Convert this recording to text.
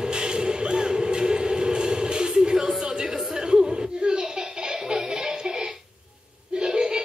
Boys and girls don't do this at home.